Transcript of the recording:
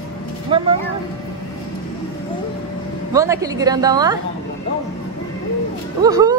Mamãe. Vamos naquele grandão lá? Uhul!